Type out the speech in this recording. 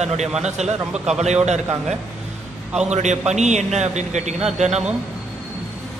தன்னுடைய மனசில் ரொம்ப கவலையோடு இருக்காங்க. அவங்களுடைய பணி என்ன அப்படின்னு கேட்டிங்கன்னா, தினமும்